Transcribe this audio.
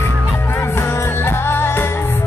The life.